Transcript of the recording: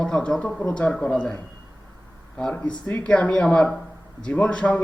কথা যত প্রচার করা যায়। আর স্ত্রীকে আমি আমার জীবন সঙ্গী।